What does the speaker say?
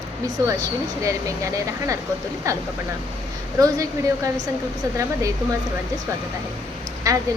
मी so Ashwini Shrihari Mengane, राहणार कोतोली, तालुका पन्हाळा. रोज एक video काव्य संकल्प सत्रामध्ये तुम्हा सर्वांचे स्वागत आहे. आज.